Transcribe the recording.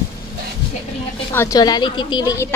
Aja lali ditiliki.